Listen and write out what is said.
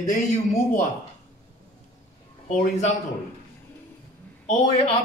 Then you move what? Horizontally. All the way up.